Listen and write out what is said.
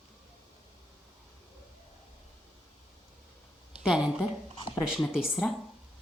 त्यानंतर प्रश्न तिसरा.